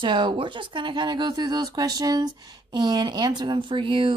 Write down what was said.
So we're just going to kind of go through those questions and answer them for you.